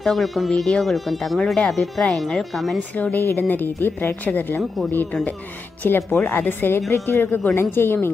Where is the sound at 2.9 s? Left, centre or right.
Left.